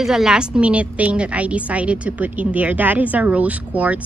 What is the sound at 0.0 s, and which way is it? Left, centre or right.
A woman's voice, centre.